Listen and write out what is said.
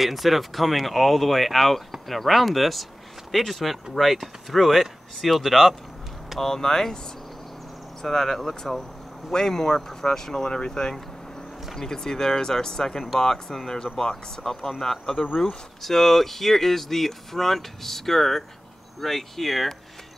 Instead of coming all the way out and around this, they just went right through it, sealed it up all nice so that it looks all way more professional and everything. And you can see there is our second box, and there's a box up on that other roof. So here is the front skirt right here.